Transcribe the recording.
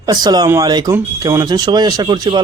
আসসালামু আলাইকুম, কেমন আছেন সবাই? আশা করছি ভালো।